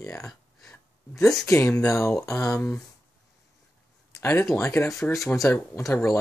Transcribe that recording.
Yeah. This game, though, I didn't like it at first. Once I realized.